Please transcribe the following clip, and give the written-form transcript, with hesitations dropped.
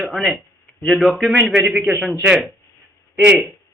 અને જે document verification છે એ.